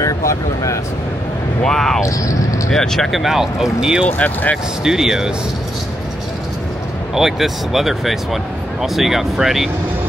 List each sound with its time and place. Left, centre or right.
0.0 s speech: left
1.6 s speech: centre
4.2 s speech: centre
4.8 s speech: centre
7.2 s speech: centre